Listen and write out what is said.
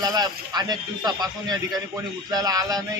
अनेक दिवसापासून या ठिकाणी कोणी उचलायला आला नाही.